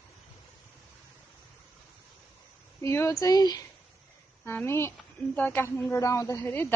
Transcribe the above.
यो चाहिँ हामी उता काठमाडौँबाट आउँदाखेरि।